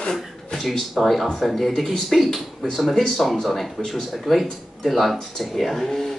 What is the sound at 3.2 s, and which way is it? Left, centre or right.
Speech, centre.